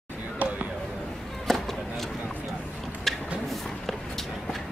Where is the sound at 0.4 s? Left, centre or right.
Right.